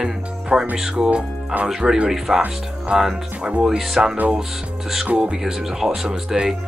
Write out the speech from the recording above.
In primary school, and I was really, really fast, and I wore these sandals to school because it was a hot summer's day.